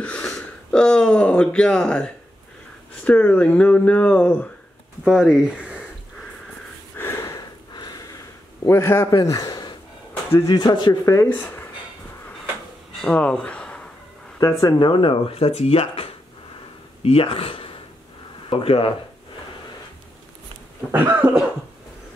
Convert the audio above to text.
Oh, God. Sterling, no, no. Buddy. What happened? Did you touch your face? Oh, that's a no-no. That's yuck. Yuck. Oh, God.